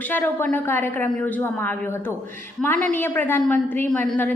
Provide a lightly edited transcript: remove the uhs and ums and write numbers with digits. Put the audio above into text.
વૃક્ષારોપણનો કાર્યક્રમ યોજવામાં આવ્યો હતો. માનનીય પ્રધાનમંત્રી નરેન્દ્ર.